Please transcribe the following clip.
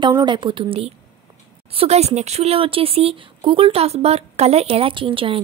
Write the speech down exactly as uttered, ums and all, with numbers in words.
Download అయిపోతుంది. So guys, next video వచ్చేసి Google task bar colour ఎలా చేంజ్ చేయాలి.